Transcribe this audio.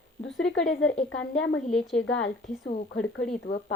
दुसरीकडे जर एखाद्या महिलेचे गाल ठिसूळ, खडखडीत व.